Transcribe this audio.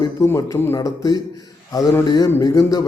அமைப்பு மற்றும் நடத்தை அதனுடைய மிகுந்த.